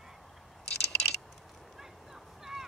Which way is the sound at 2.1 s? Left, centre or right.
Centre.